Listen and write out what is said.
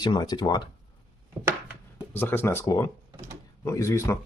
18 Вт, захисне скло. Ну і, звісно,